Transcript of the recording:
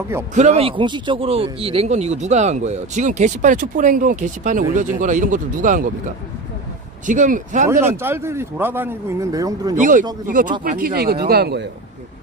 없고요. 그러면 이 공식적으로 이 낸 건 이거 누가 한 거예요? 지금 게시판에 촛불행동 게시판에 올려진 거라 이런 것도 누가 한 겁니까? 지금 사람들은 저희가 짤들이 돌아다니고 있는 내용들은 이거 촛불 퀴즈 이거 누가 한 거예요?